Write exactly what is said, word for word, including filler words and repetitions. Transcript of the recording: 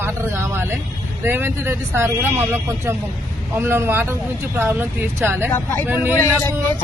Water కావాలి. Revanth Reddy sir కూడా మమ్మల్ని కొంచెం మమ్మల్ని వాటర్ గురించి ప్రాబ్లం తీర్చాలి. మేము నీళ్ళకు.